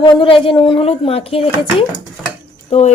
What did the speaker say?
বন্ধুরা, এই যে নুন হলুদ মাখিয়ে রেখেছি, তো।